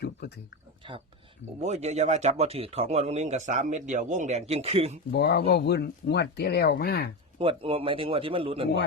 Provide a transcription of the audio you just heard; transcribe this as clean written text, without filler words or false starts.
จุดบ่ถืก ครับ โอ้ย อย่าว่าจับบ่ถืก ของงวดวันนี้ก็ 3 เม็ดเดียว วงแดงจึ่งขึ่ง บ่ เว้าพื้นงวดที่แล้วมา งวด หมายถึงงวดที่มันหลุดนั่น งว